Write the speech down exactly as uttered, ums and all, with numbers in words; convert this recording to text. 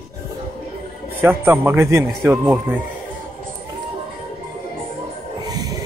Сейчас там магазины всевозможные.